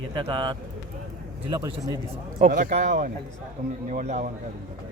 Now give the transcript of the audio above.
येत्या काळात जिल्हा परिषद नाही दिसेल. दादा, काय आव्हान आहे? तुम्ही निवडले, आव्हान काय तुमचं?